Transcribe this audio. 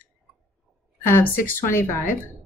of 625.